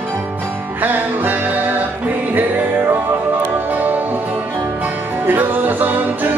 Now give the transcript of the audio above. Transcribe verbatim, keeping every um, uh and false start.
And left me here all alone. You just listen to.